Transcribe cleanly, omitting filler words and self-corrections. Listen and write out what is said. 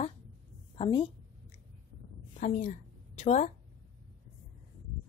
밤이? 밤이야. 좋아?